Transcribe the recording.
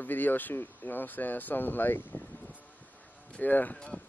Video shoot, you know what I'm saying? Something like, yeah.